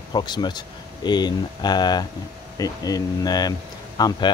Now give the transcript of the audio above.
Approximate in ampere.